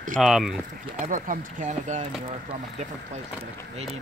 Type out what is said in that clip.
If you ever come to Canada and you're from a different place, get a Canadian.